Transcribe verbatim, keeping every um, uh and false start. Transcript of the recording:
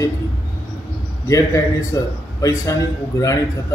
ગેરકાયદેસર પૈસાની ઉઘરાણી થતા.